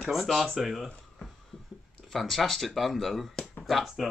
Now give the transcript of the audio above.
Comments? Starsailor. Fantastic band though. That